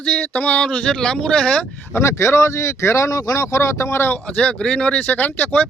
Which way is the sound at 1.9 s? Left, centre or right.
Left.